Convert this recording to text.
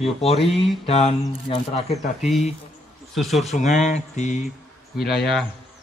Biopori, dan yang terakhir tadi susur sungai di wilayah